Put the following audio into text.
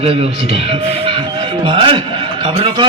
व्यवस्थित आहे. बाळ, घाबरू नको.